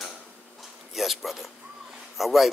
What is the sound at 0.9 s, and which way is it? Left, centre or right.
A man's voice, centre.